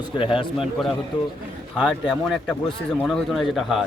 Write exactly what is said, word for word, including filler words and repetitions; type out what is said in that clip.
Harassment করা হতো। হাট এমন একটা পরিস্থিতি, মনে হতো না যেটা হাট।